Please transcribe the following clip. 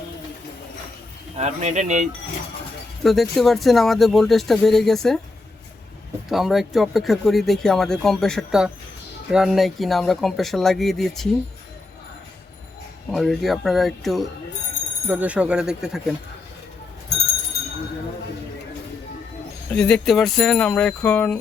আপনি এটা নেই। তো দেখতে পাচ্ছেন আমাদের ভোল্টেজটা বেড়ে গেছে। তো আমরা একটু অপেক্ষা করি, দেখি আমাদের কম্প্রেসারটা রান নেয় কিনা। আমরা কম্প্রেসার লাগিয়ে দিয়েছি অলরেডি, আপনারা একটু ধৈর্য সহকারে দেখতে থাকেন। দেখতে পাচ্ছেন আমরা এখন